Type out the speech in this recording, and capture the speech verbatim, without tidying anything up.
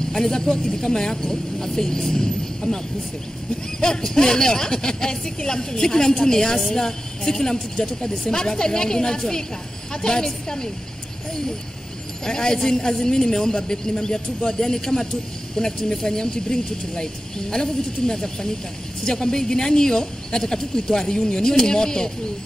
Anaweza pewa kidi kama yako afaint ama akufe. Unaelewa? Eh, si kila mtu ni Si kila mtu ni hustler, by the way. hustler, si kila mtu tujatoka the same background, But time yake unajua. inafika. Her time But- is coming. I- as in, as in mimi nimeomba babe, nimeambia tu God, yani kama tu kuna kitu nimefanyia mtu, bring tu to light. Alafu vitu tumeanza kufanyika. Sijakwambia ingine, yani hiyo nataka tu kuitoa reunion, hiyo ni moto. Niambie tu.